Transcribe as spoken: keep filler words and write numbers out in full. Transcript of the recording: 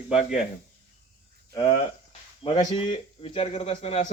भाग्य आहे. अ, मगाशी विचार करत असताना असं.